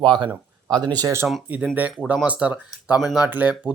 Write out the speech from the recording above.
വാഹനം. അതിനുശേഷം ഇതിന്റെ ഉടമസ്ഥർ തമിഴ്നാട്ടിലെ